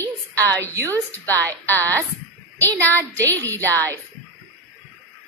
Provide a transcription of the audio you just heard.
These are used by us in our daily life.